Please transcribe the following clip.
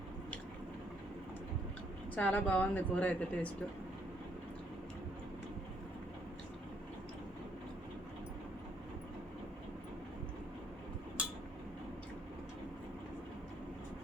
చాలా బాగుంది కూర అయితే టేస్ట్.